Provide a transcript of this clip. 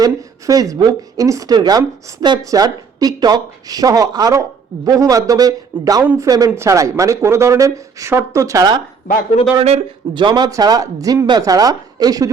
Facebook, Instagram, Snapchat, TikTok সহ আরও বহু মাধ্যমে ডাউন পেমেন্ট ছাড়াই, মানে কোনো ধরনের শর্ত ছাড়া বা কোনো ধরনের জমা ছাড়া, জিম্মা ছাড়া এই সুযোগ।